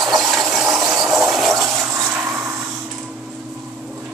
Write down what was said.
(no speech)